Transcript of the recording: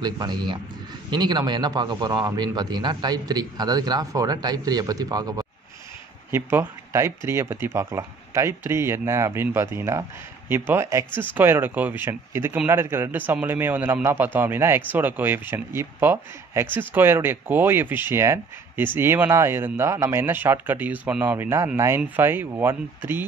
Click பண்ணிக்கிங்க. இன்றைக்கி நம்ம என்ன பார்க்க போகிறோம் அப்படின்னு பார்த்தீங்கன்னா டைப் 3, அதாவது கிராஃபோட டைப் 3யை பற்றி பார்க்க போகிறோம். இப்போ டைப் 3யை பற்றி பார்க்கலாம். டைப் 3 என்ன அப்படின்னு பார்த்தீங்கன்னா, இப்போ எக்ஸ் ஸ்கொயரோட கோஎஃபிஷியன்ட், இதுக்கு முன்னாடி இருக்கிற ரெண்டு சம்முலையுமே வந்து நம்ம என்ன பார்த்தோம் அப்படின்னா எக்ஸோட கோஎஃபிஷியன்ட். இப்போ எக்ஸ் ஸ்கொயருடைய கோஎஃபிஷியன்ட் is ஈவனாக இருந்தால் நம்ம என்ன ஷார்ட்கட் யூஸ் பண்ணோம் அப்படின்னா 9513.